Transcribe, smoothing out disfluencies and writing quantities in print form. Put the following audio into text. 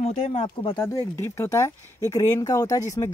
होते हैं, मैं आपको बता दूं, एक ड्रिफ्ट होता है, एक रेन का होता है जिसमें।